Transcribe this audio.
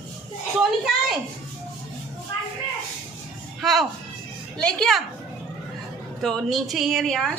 सोनी कहाँ है? हाँ लेके आ। तो नीचे ही है रियांश।